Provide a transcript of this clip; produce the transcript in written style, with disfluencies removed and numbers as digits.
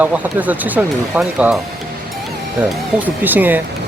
하고 합해서 7,000원 파니까, 예, 폭스 피싱에.